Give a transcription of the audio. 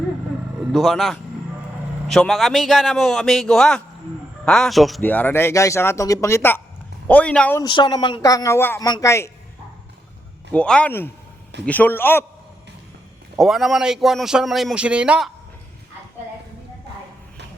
Duha na. So mag-amiga na mo, amigo ha. Ha? Sos di ara day guys ang atong gipangita. Oy, naunsa naman ka nga wa man kay kuan gisulot. Awa naman ay kuan, unsa naman ay imong sinina.